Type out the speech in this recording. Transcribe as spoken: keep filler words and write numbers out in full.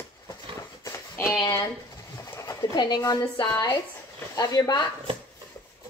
And depending on the size of your box,